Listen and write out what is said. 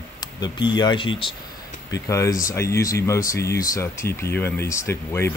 the PEI sheets because I usually mostly use TPU and they stick way